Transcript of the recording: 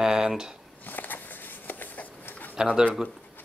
And another good